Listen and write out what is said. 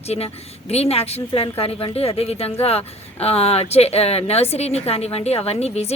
Green action plan కానివ్వండి, అదేవిధంగా నర్సరీని కానివ్వండి, అవన్నీ విజిట్.